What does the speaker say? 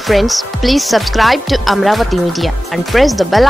Friends, please subscribe to Amravati Media and press the bell